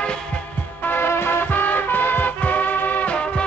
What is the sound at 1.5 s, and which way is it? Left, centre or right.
Music, left.